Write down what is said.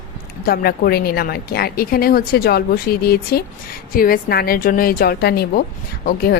তো আমরা করে নিলাম আর কি। আর এখানে হচ্ছে জল বসিয়ে দিয়েছি, ত্রিবের স্নানের জন্য এই জলটা নেব। ওকে।